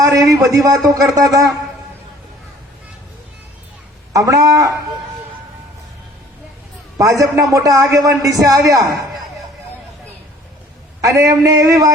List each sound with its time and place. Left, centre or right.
0.0 s a man's voice: right
4.1 s a man's voice: right
7.0 s a man's voice: right
11.0 s a man's voice: right